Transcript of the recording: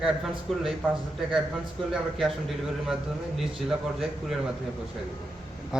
Advance করলেই, 5,000 টাকা advance করলে আমরা ক্যাশ অন ডেলিভারির মাধ্যমে নিজ জেলা পর্যায়ে কুরিয়ার মাধ্যমে পৌঁছে দেবো।